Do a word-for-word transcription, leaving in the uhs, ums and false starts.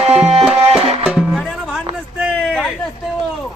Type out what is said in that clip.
गाड्याला भान नसते. भान नसते हो.